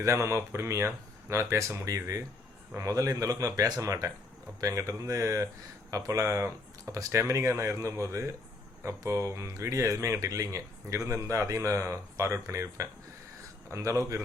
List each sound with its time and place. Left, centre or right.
0.0 s speech: right